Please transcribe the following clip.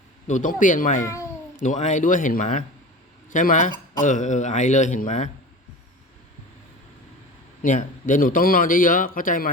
หนูต้องเปลี่ยนใหม่ หนูไอด้วยเห็นไหม ใช่ไหมเออเออไอเลยเห็นไหม เนี่ยเดี๋ยวหนูต้องนอนเยอะๆเข้าใจไหม